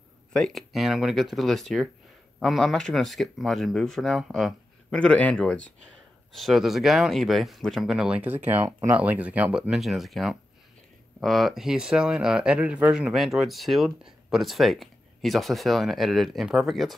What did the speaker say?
Fake, and I'm going to go through the list here. I'm actually going to skip Majin Buu for now. I'm going to go to Androids. So there's a guy on eBay, which I'm going to link his account. Well, not link his account, but mention his account. He's selling an edited version of Android Sealed, but it's fake. He's also selling an edited Imperfect that's